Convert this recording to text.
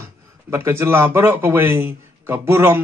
Bad ka jylla baroh kawei ka burom.